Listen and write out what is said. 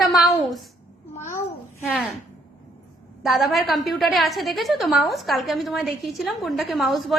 Mouse. Mouse. হ্যাঁ, দাদা ভাইয়ের কম্পিউটারে আছে, দেখেছো তো মাউস? কালকে আমি তোমায় দেখিয়েছিলাম কোনটাকে মাউস বলে।